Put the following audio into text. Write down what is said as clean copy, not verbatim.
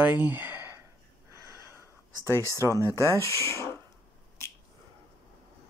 Z tej strony też.